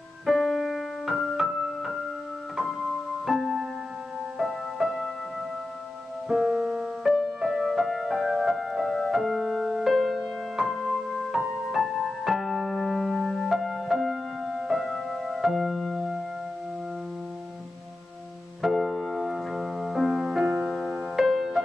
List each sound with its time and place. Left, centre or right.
0.3 s keyboard: centre
3.3 s music: centre
6.4 s music: right; by 16.2 s centre
18.6 s music: centre
20.7 s music: centre